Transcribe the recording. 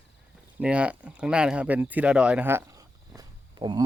นี่ฮะข้างหน้านะฮะเป็นที่ดอยนะฮะ ผม